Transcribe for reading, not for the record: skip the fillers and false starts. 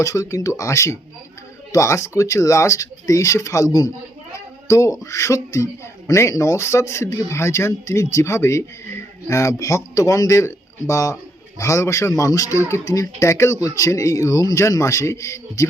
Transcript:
বছর কিন্তু আসে। তো আজকে হচ্ছে লাস্ট 23শে ফাল্গুন। তো সত্যি মানে নওশাদ সিদ্দিকী ভাইজান তিনি যেভাবে ভক্তগণদের বা ভালোবাসার মানুষদেরকে তিনি ট্যাকেল করছেন এই রমজান মাসে।